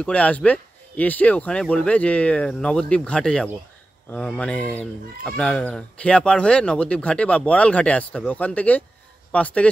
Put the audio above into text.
করে আসবে, এসে ওখানে বলবে যে নবদ্বীপ ঘাটে যাব, মানে আপনার খেয়া পার হয়ে নবদ্বীপ ঘাটে বা বড়াল ঘাটে আসতে হবে। ওখান থেকে 5 থেকে